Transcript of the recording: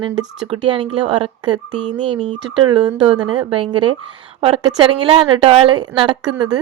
ചിച്ചുക്കുട്ടിയാണെങ്കിൽ ഉറക്കത്തിൽ നിന്ന് എണീറ്റിട്ടുള്ളൂ എന്ന് തോന്നുന്നു. ഭയങ്കര ഉറക്കച്ചടങ്ങിലാണ് കേട്ടോ ആള് നടക്കുന്നത്.